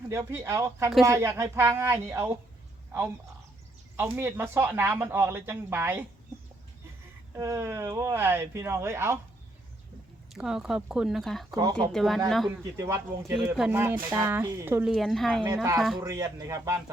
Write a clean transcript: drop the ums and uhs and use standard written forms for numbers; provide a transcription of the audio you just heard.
เดี๋ยวพี่เอาคันว่าอยากให้พาง่ายนี่เอามีดมาเซาะน้ำมันออกเลยจังบาย เออว้ยพี่น้องเอ้ยเอา ก็ขอบคุณนะคะ คุณกิตวัฒน์เนาะ คุณกิติวัฒน์วงศ์เจริญ ที่เพิ่นเมตตา มากๆนะครับที่ ทุเรียนให้ เมตตา นะคะ ทุเรียนนะครับบ้าน